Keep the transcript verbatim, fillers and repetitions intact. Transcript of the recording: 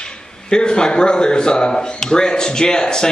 Here's my brother's uh, Gretsch Jet.